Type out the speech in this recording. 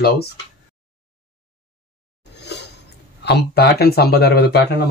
Blouse patterns 50-60 pattern.